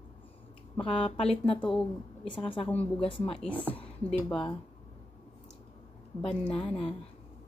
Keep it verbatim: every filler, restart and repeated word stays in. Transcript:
Makapalit na to og isa ka sakong bugas mais, di ba? Banana.